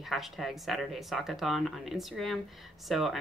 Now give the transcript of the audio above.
Hashtag Saturday Sockathon on Instagram. So